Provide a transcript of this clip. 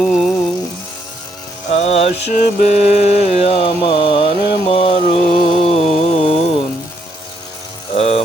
আসবে আমার মরণ।